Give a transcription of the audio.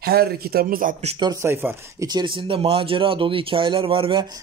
Her kitabımız 64 sayfa. İçerisinde macera dolu hikayeler var ve